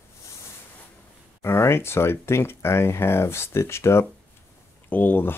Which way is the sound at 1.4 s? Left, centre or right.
Left.